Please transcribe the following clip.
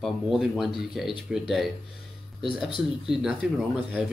by more than 1 DKH per day. There's absolutely nothing wrong with having